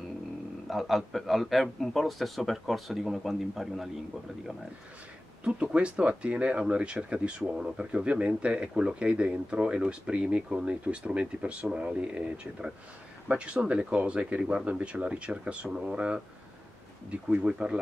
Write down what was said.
È un po' lo stesso percorso di come quando impari una lingua, praticamente. Tutto questo attiene a una ricerca di suono, perché ovviamente è quello che hai dentro e lo esprimi con i tuoi strumenti personali, eccetera. Ma ci sono delle cose che riguardano invece la ricerca sonora di cui vuoi parlare?